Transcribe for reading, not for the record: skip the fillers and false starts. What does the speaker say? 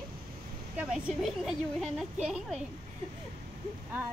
Các bạn sẽ biết nó vui hay nó chán liền.